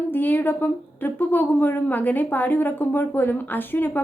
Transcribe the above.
ദിയയോടൊപ്പം trip പോകുമ്പോഴും മകനെ പാടി ഉറക്കുമ്പോൾ പോലും അശ്വിനൊപ്പം.